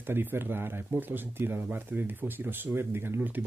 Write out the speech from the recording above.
Di Ferrara è molto sentita da parte dei tifosi rossoverdi che all'ultimo